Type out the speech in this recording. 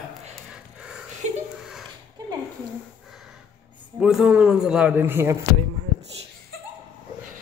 Come back here. We're the only ones allowed in here, pretty much.